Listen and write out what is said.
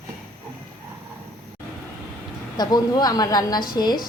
তা বন্ধু, আমার রান্না শেষ।